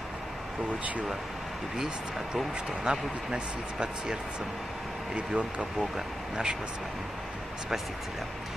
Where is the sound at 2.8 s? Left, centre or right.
Right.